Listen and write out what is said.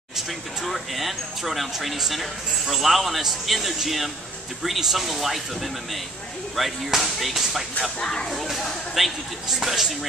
Xtreme Couture and Throwdown Training Center for allowing us in their gym to bring you some of the life of MMA right here on Vegas Fight Capital of the World. Thank you to especially